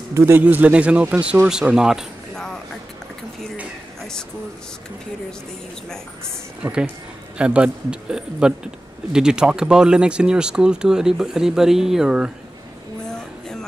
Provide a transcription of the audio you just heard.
Do they use Linux and open source or not? No, our school's computers, they use Macs. Okay, but did you talk about Linux in your school to anybody or? Well, in